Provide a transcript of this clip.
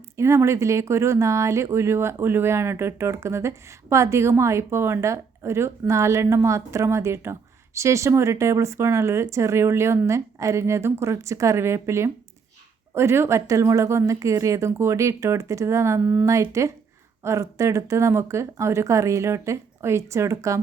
ഇനി നമ്മൾ ഇതിലേക്കൊരു 4 ഉലുവയാണ് കേട്ടോ ഇട്ട് കൊടുക്കുന്നത്. അപ്പോൾ അധികമായി പോകേണ്ട, ഒരു 4 എണ്ണം മാത്രം മതി കേട്ടോ. ശേഷം 1 ടേബിൾ സ്പൂൺ അളവിൽ ചെറിയ ഉള്ളി ഒന്ന് അരിഞ്ഞതും കുറച്ച് കറിവേപ്പിലയും ഒരു വറ്റൽമുളക് ഒന്ന് കീറിയതും കൂടി ഇട്ട് കൊടുത്തിട്ട് ഇത് നന്നായിട്ട് വറുത്തെടുത്ത് നമുക്ക് ആ ഒരു കറിയിലോട്ട് ഒഴിച്ചു കൊടുക്കാം.